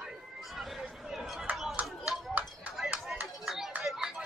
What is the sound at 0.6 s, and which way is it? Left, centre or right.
Chatter, centre.